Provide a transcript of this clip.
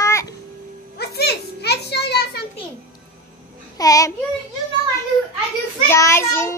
What's this? Let's show y'all something. Hey. You know I do flips. Guys, you